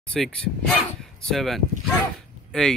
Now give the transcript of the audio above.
6, 7, 8.